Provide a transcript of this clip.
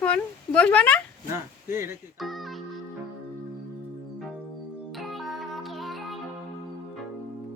এখন বসবা না? না, কে এটা কে?